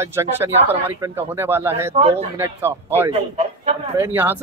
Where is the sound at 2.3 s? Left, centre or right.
Centre.